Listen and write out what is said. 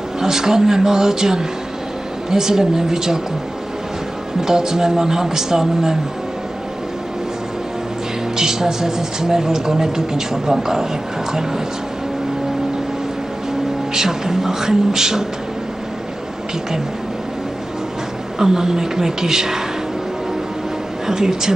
Հասկանում եմ, Ալա ջան, ես էլ եմ նույն վիճակում։ Մտածում եմ, անհանգստանում եմ։ Ճիշտն ասած, ինձ թվում էր, որ գոնե դուք ինչ-որ բան կարող եք փոխել, բայց... Շատ եմ վախենում, շատ։ Գիտեմ։ Աննան մեկ-մեկ իր հղիության։